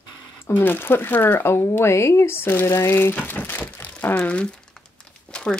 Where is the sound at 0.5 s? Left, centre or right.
Left.